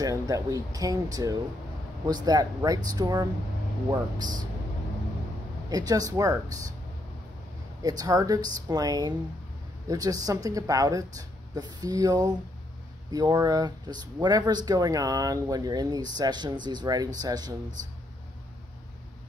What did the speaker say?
That we came to was that WriteStorm works. It just works. It's hard to explain. There's just something about it, the feel, the aura, just whatever's going on when you're in these sessions, these writing sessions.